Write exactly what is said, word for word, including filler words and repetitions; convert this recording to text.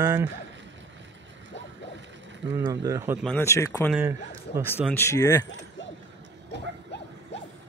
نمی‌دونم داره خود منو چک کنه داستان چیه.